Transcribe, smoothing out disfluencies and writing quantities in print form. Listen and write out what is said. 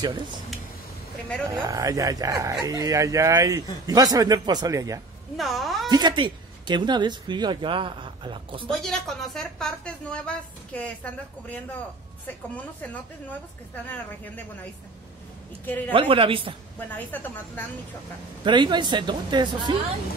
Primero Dios. Ay, ay, ay, ay, ay. ¿Y vas a vender pozole allá? No. Fíjate que una vez fui allá a la costa. Voy a ir a conocer partes nuevas que están descubriendo, como unos cenotes nuevos que están en la región de Buenavista. Y quiero ir a ver. ¿Cuál Buenavista? Buenavista, Tomatlán, Michoacán. Pero ahí no hay cenotes, ¿o sí?